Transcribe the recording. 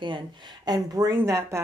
In and bring that back.